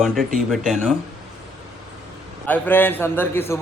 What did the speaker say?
అంటే టీ పెట్టాను. Hi friends, అందరికీ.